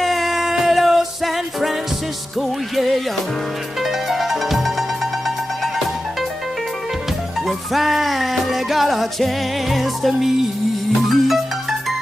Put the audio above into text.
Hello, San Francisco, yeah. We finally got a chance to meet.